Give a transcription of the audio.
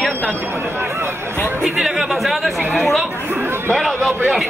Tanti. Ti te la ga basada sicuro. Però dopo io.